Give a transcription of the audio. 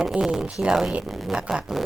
นั่นเองที่เราเห็นหลักๆเลย